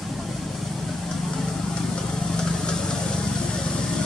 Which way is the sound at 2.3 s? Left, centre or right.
Centre.